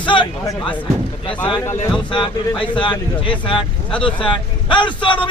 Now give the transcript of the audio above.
62, 63, 64, 65, 66, 67, 68.